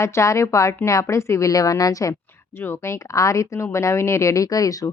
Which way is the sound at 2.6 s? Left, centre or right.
Left.